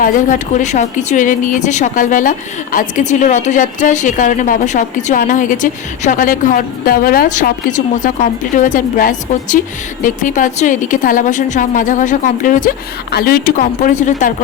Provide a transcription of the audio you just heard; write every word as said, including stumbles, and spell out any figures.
বাজারঘাট করে সব কিছু এনে দিয়েছে সকালবেলা। আজকে ছিল রথযাত্রা, সে কারণে বাবা সব কিছু আনা হয়ে গেছে। সকালে ঘর দাওয়ারা সব কিছু মোছা কমপ্লিট হয়ে গেছে। আমি ব্রাশ করছি, দেখতেই পাচ্ছ। এদিকে থালা বাসন সব মাজা ঘষা কমপ্লিট হয়েছে। আলু একটু কম পড়েছিল, তার।